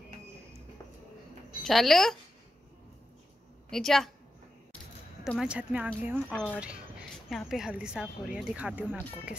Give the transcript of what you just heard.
चल नीचे। तो मैं छत में आ गई हूँ और यहाँ पे हल्दी साफ़ हो रही है, दिखाती हूँ मैं आपको।